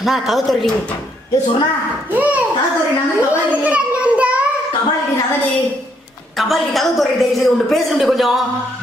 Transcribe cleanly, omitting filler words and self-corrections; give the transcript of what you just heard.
அண்ணா கதவு திறடி. ஏ சொன்னா கதவு திறடி. நான் கபாலி, கபாலி நானடி, கபாலி கதவு திறடி. தயவு செய்து ஒன்று பேச முடியும் கொஞ்சம்.